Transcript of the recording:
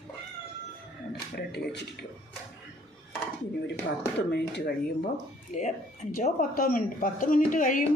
പുരട്ടി വെച്ചിരിക്കും. ഇനി ഒരു 10 മിനിറ്റ് കഴിയുമ്പോൾ, അല്ലേ 5-ഓ 10-ഓ മിനിറ്റ്, 10 മിനിറ്റ് കഴിയുമ്പോൾ.